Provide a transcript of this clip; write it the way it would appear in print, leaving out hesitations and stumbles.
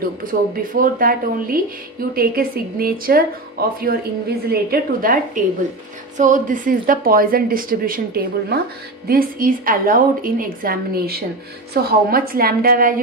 Do. So before that only you take a signature of your invigilator to that table. So this is the Poisson distribution table, ma. This is allowed in examination. So how much lambda value